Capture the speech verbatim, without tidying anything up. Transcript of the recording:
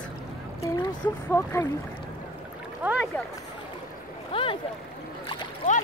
Tem um sufoco ali. Ângela! Ângela! Olha!